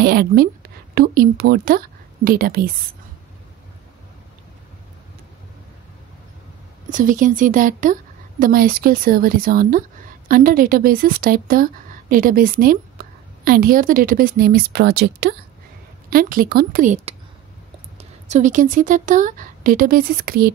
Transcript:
MyAdmin to import the database. So we can see that the MySQL server is on. Under databases, type the database name, and here the database name is project, and click on create. So we can see that the database is created.